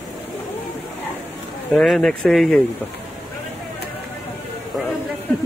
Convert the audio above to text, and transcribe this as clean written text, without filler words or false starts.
Next ei pa.